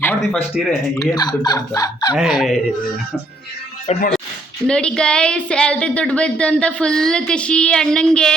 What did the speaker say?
ನೋಡ್ತೀನಿ ಫಸ್ಟ್ ಇರೇ, ಏನ್ ದುಡ್ಡು ಅಂತ. ಕಟ್ ಮಾಡು. ನೋಡಿ ಗೈಸ್, ಎಲ್ರಿ ದುಡ್ಡು ಬಂತು ಅಂತ ಫುಲ್ ಖುಷಿ ಅಣ್ಣಂಗೆ.